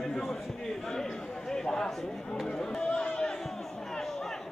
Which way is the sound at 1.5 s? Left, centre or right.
Centre.